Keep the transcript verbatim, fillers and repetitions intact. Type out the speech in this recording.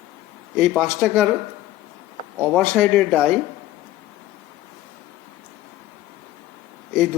এই পাঁচ টাকার ওভারসাইডের ডাই এই।